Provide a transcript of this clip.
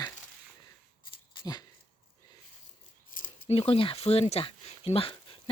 เนี่ย มันอยู่กับหญ้าเฟิร์นจ้ะ เห็นบ่